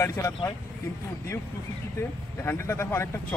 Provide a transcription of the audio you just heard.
গাড়ি চালাতে হয়, কিন্তু ডিউক 250-তে হ্যান্ডেলটা দেখো অনেকটা।